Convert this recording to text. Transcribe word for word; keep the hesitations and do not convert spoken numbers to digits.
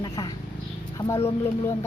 นะคะ เอามารวมรวมรวม